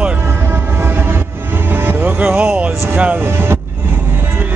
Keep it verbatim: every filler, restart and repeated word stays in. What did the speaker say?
The Hooker Hall is kind of.